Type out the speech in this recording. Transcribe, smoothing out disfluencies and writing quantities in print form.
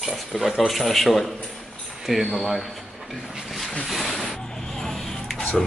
But like I was trying to show like day in the life. So.